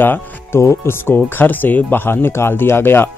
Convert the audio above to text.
तो उसको घर से बाहर निकाल दिया गया।